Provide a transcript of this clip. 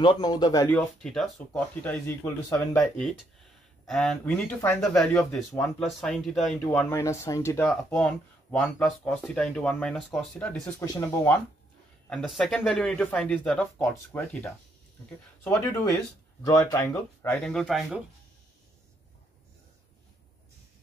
Not know the value of theta, so cot theta is equal to 7 by 8, and we need to find the value of this 1 plus sin theta into 1 minus sin theta upon 1 plus cos theta into 1 minus cos theta. This is question number 1, and the second value we need to find is that of cot square theta. Okay, so what you do is draw a triangle, right angle triangle.